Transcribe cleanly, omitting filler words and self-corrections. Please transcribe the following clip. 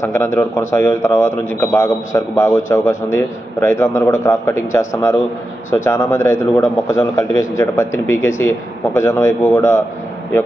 సంక్రాంతి వరకు కొనసాగే తర్వాత నుంచి ఇంకా బాగా సరుకు బాగా వచ్చే అవకాశం ఉంది. రైతులందరూ కూడా క్రాప్ కటింగ్ చేస్తున్నారు. సో చాలా మంది రైతులు కూడా మొక్కజొన్న కల్టివేషన్ చేయడం, పత్తిని పీకేసి మొక్కజొన్న వైపు కూడా. ఈ యొక్క.